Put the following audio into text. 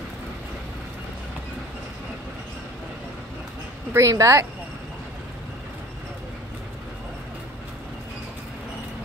Bring it back.